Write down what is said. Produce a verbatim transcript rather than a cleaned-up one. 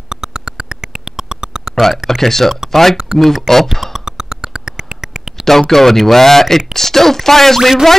Right, okay, so if I move up, don't go anywhere, it still fires me right.